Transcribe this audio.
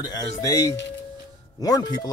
As they warn people.